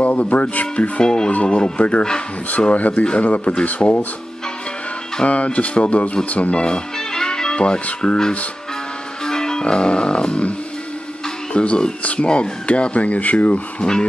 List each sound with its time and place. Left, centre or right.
0.0 s speech: left
1.0 s speech: centre
1.3 s speech: left
5.2 s speech: left
6.5 s speech: left
7.2 s music: centre
8.0 s speech: left
9.2 s music: centre
11.5 s speech: left
13.7 s speech: centre